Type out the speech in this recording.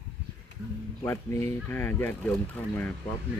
วัดนี้ถ้าญาติโยมเข้ามาป๊อบเนี่ย